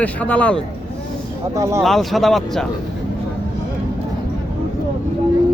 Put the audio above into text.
সাদা লাল, লাল সাদা বাচ্চা।